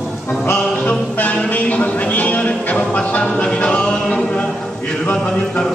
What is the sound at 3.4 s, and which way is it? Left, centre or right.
A capella, centre.